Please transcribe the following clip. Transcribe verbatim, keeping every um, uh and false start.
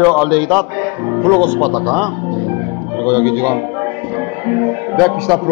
알레이다 블로거스 바타카. 음, 그리고 여기 지금 맥피스타.